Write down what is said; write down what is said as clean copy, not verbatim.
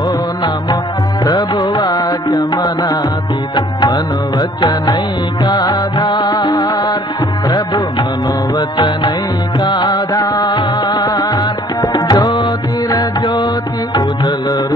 ನಮೋ ಪ್ರಭುವಾಕ್ಯ ಮನಾತೀತ ಮನುವಚನೈಕಾಧಾರ್, ಪ್ರಭು ಮನುವಚನೈಕಾಧಾರ್. ಜ್ಯೋತಿರ ಜ್ಯೋತಿ ಉಜಲ.